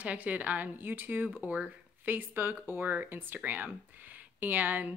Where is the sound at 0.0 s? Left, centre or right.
Right.